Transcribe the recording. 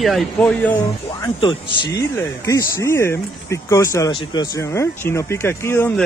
Hay pollo. ¡Cuánto chile! Que sí, picosa la situación, ¿eh? Si no pica aquí, ¿dónde?